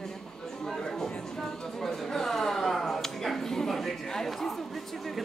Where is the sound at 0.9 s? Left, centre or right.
Centre.